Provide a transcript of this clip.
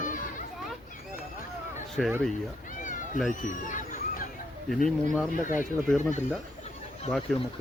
Share ചെയ്യുക, like ചെയ്യുക. ഇനി മൂന്നാറിന്റെ കാഴ്ചകൾ തീർന്നിട്ടില്ല, ബാക്കി നമുക്ക്.